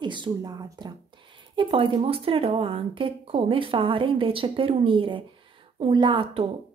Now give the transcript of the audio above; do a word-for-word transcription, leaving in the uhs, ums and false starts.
e sull'altra. E poi vi mostrerò anche come fare invece per unire un lato.